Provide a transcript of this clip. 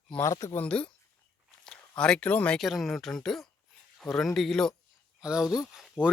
மரத்துக்கு வந்து 1/2 kilo micro nutrient, 2 kilo, அதாவது 1.